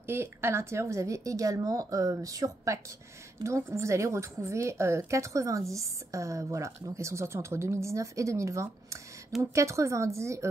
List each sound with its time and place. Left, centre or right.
0.0 s a woman's voice: right